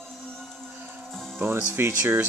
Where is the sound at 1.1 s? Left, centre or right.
Centre.